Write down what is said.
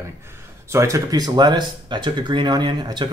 So I took a piece of lettuce, I took a green onion, I took